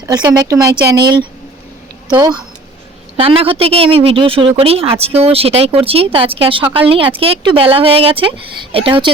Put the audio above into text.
Welcome back to my channel. তো রান্নাঘর থেকে আমি ভিডিও শুরু করি, আজকেও সেটাই করছি। তো আজকে আর সকাল নেই, আজকে একটু বেলা হয়ে গেছে। এটা হচ্ছে